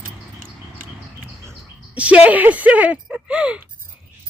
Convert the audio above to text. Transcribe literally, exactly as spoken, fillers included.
সেই হয়েছে।